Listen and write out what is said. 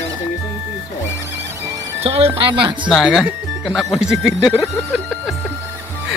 Soalnya panas. Nah kan, kena polisi tidur.